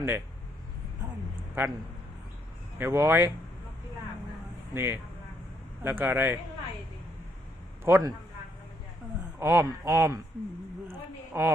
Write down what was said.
เนี่ย พัน พัน เฮวอย นี่ แล้วก็อะไร พ่น อ้อม อ้อม อ้อม